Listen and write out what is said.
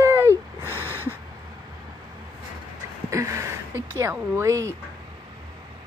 I can't wait.